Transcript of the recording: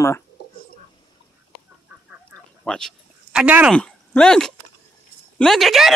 Watch. I got him! Look! Look, I got